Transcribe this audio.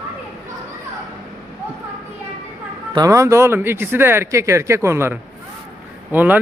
Tamam da oğlum, ikisi de erkek erkek onların. Onların.